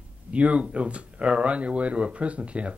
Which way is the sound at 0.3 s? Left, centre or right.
Right.